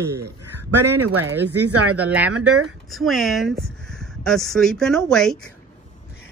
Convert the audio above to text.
But anyways, these are the Lavender Twins, Asleep and Awake.